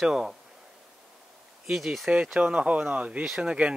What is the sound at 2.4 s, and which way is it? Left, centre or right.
Speech, right.